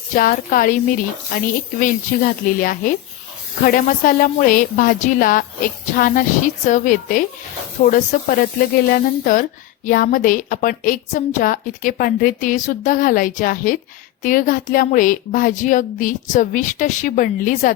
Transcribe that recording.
4 काळी मिरी आणि एक वेलची घातलेली आहे. खड्या मसाल्यामुळे भाजीला एक छान अशी चव येते. थोडंसं परतलं गेल्यानंतर यामध्ये आपण 1 चमचा इतके पांढरे तीळसुद्धा घालायचे आहेत. तीळ घातल्यामुळे भाजी अगदी चविष्ट अशी बनली जाते.